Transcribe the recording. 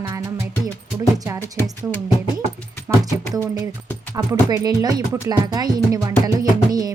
నాయనమ్మ అయితే ఎప్పుడు ఈ చారు చేస్తూ ఉండేది, మాకు చెప్తూ ఉండేది. అప్పుడు పెళ్ళిళ్ళలో ఇప్పట్లాగా ఇన్ని వంటలు ఎన్ని.